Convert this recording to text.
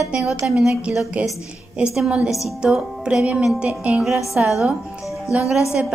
Tengo también aquí lo que es este moldecito previamente engrasado. Lo engrasé.